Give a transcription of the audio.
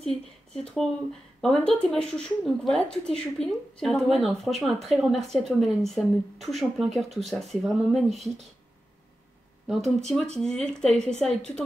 C'est trop... En même temps, t'es ma chouchou, donc voilà, tout est choupinou, c'est normal. Ouais, non, franchement, un très grand merci à toi, Mélanie, ça me touche en plein cœur tout ça, c'est vraiment magnifique. Dans ton petit mot, tu disais que t'avais fait ça avec tout ton